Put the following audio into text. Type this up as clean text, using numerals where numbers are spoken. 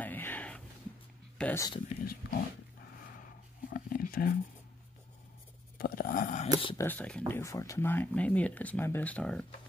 Best amazing art or anything. But it's the best I can do for tonight. Maybe it is my best art.